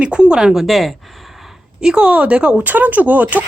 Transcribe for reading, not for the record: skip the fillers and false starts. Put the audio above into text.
콩고라는 건데 이거 내가 5,000원 주고.